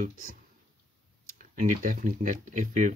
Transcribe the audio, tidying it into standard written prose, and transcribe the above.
And you definitely can get, if you